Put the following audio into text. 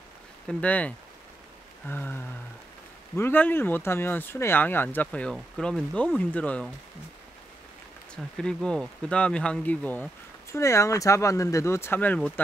근데 물 관리를 못하면 순의 양이 안 잡혀요. 그러면 너무 힘들어요. 자, 그리고 그 다음이 한기고, 순의 양을 잡았는데도 참외를 못